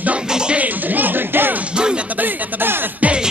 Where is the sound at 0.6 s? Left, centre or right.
Right.